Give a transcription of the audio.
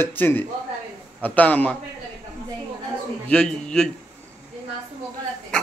వచ్చింది అత్తానమ్మా. ఎయ్.